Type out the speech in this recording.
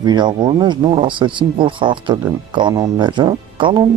վիրավորներ, նոր ասեցին, որ խախտել են կանոնները։ Կանոնները։